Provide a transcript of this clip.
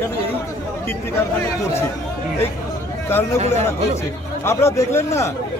এই কীর্তি কারখানা করছে, এই কারণগুলো এরা করছে। আপনারা দেখলেন না?